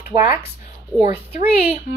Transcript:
Wax, or 3,